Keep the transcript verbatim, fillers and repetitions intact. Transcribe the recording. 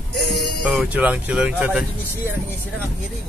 Oh, culang-culang teh. Nyisir, nyisir ke kiri.